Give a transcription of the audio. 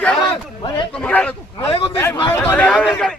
ఎక్కువ మాట్లాడకు.